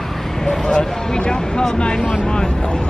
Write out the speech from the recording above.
We don't call 911.